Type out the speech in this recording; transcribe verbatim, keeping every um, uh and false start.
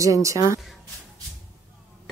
Zięcia.